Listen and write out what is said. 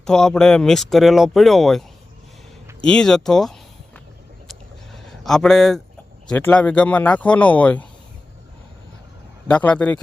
જથ્થો આપણે મિક્સ કરેલો પડ્યો હોય એ જથ્થો આપણે જેટલા વીઘામાં નાખવાનો હોય, દાખલા તરીકે.